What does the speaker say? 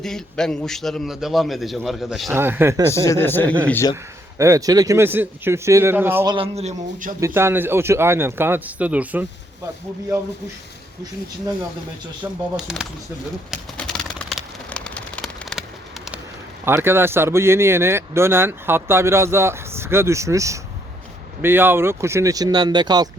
Değil. Ben kuşlarımla devam edeceğim arkadaşlar. Size de sergileyeceğim. Evet, şöyle kümesi şeylerini Bir tane havalandırayım, o uça bir tane aynen kanat üstte dursun. Bak bu bir yavru kuş. Kuşun içinden kaldırmaya çalışacağım. Babası uçsun istemiyorum. Arkadaşlar bu yeni yeni dönen, hatta biraz da sıka düşmüş bir yavru kuşun içinden de kalktı.